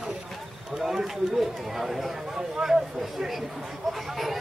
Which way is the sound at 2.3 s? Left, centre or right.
Centre.